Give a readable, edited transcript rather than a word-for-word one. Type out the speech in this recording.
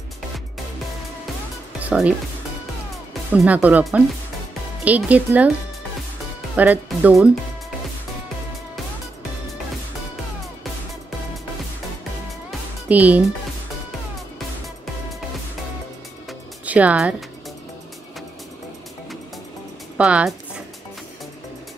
Sorry पुन्हा करू आपण. एक घेतलं, परत 2, 3, 4, 5.